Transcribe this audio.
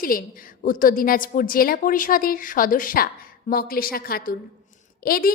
ছিলেন উত্তর দিনাজপুর জেলা পরিষদের সদস্যা মকলেশা খাতুন। এদিন।